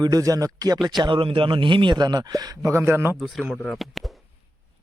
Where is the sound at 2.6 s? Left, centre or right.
Right.